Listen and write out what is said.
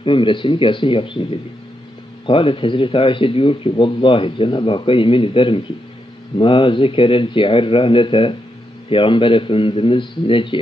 Ömresini gelsin yapsın dedi. Kâlet Hazreti Ayşe diyor ki vallahi Cenab-ı Hakk'a yemin ederim ki ma zekerel ci'erranete Peygamber Efendimiz ne